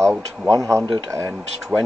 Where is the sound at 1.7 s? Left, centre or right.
Centre.